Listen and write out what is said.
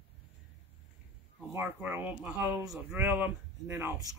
I'll mark where I want my holes, I'll drill them, and then I'll